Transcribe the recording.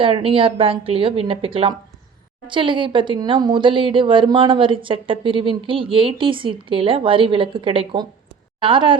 தனியார் பேங்க்லேயோ விண்ணப்பிக்கலாம். சலுகை பார்த்திங்கன்னா முதலீடு வருமான வரி சட்ட பிரிவின் கீழ் 80C கீழே வரி விலக்கு கிடைக்கும். யார் யார்?